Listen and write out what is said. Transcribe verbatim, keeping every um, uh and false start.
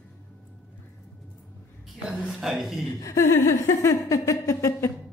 ¿Qué haces ahí?